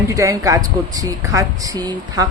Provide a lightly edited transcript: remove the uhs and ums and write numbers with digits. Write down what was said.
To time কাজ করছি, খাচ্ছি।